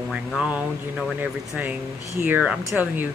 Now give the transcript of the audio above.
Going on, you know, and everything here. I'm telling you,